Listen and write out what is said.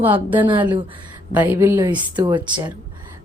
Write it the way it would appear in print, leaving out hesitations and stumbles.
వాగ్దానాలు బైబిల్లో ఇస్తూ వచ్చారు.